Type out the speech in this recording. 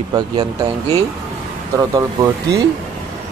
Bagian tangki, throttle body.